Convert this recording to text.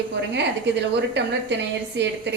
போகிறேங்க. அதுக்கு இதில் ஒரு டம்ளர் தினையரிசி எடுத்துருக்கேன்.